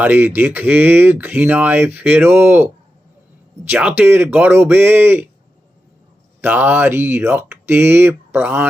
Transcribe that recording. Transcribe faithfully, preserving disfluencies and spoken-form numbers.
আরে দেখে ঘৃণায় ফেরো জাতের গরবে, তারই রক্তে প্রাণ।